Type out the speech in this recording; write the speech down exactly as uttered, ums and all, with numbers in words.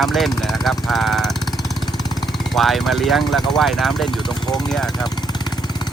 ำเล่นนะครับ พา ควายมาเลี้ยงแล้วก็ว่ายน้ำเล่นอยู่ตรงโค้งเนี้ยครับ